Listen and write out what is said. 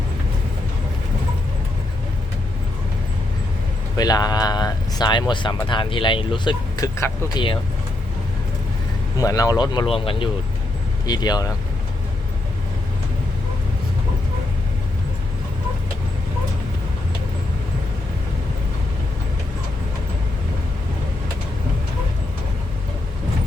เวลา ซ้ายหมดสัมปทานทีไรรู้สึกคึกคักทุกทีครับ เหมือนเอารถมารวมกันอยู่ ที่เดียวนะครับ